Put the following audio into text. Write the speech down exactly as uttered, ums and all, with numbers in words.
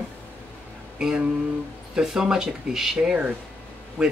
And there's so much that could be shared.